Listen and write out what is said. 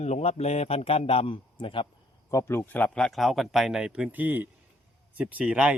หลงลับแลพันธุ์ก้านดำนะครับ ก็ปลูกสลับคละเคล้ากันไปในพื้นที่ 14 ไร่